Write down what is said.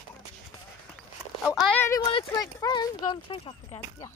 Oh, I only wanted to make friends. Go on the train track again. Yeah.